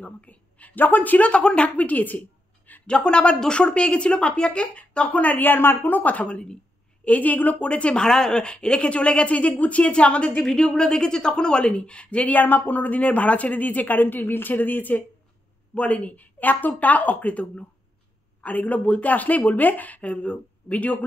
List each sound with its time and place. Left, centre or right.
0.0 s a woman's voice: left
1.3 s a woman's voice: left
1.8 s a sound: left
2.9 s a woman's voice: left
5.4 s speech: left
6.2 s a woman's voice: left
7.1 s speech: left
7.7 s speech: left
8.0 s a woman's voice: centre; by 10.4 s left
10.4 s a woman's voice: centre
12.3 s speech: left
15.7 s speech: left